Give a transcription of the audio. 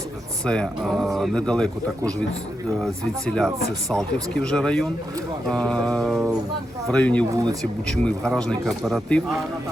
Це недалеко також звідсіля, це Салтівський вже район, в районі вулиці Бучми, в гаражний кооператив.